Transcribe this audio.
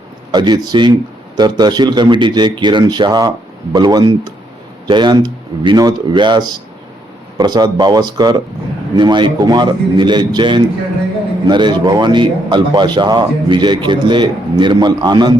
अजित सिंग, तर तहसील कमिटीचे किरण शहा, बलवंत जयंत, विनोद व्यास, प्रसाद बावस्कर, निमाई कुमार, निलेश जैन, नरेश भवानी, अल्पा शहा, विजय खेतले, निर्मल आनंद.